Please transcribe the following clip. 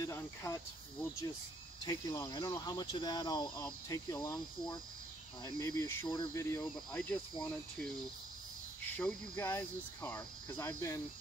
Uncut. We'll just take you along. I don't know how much of that I'll take you along for. It may be a shorter video, but I just wanted to show you guys this car because I've been